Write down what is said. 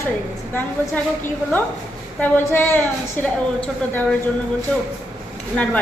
হয়ে গেছে। তা আমি বলছি আগো কী হলো? তা বলছে ও ছোটো দেওরের জন্য বলছে ওনার।